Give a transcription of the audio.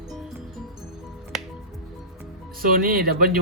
Sony.